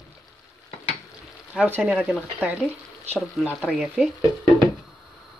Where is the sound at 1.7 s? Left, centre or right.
Centre.